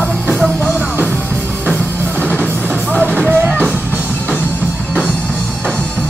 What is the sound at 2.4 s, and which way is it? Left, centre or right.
Music, centre.